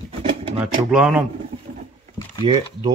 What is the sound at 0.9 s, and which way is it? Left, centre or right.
Speech, centre.